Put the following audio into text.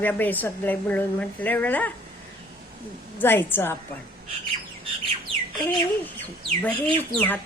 बाई सगळे मिळून म्हटले वेळा जायचं आपण. आणि बरीच.